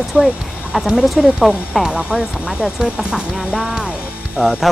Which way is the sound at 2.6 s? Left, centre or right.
Centre.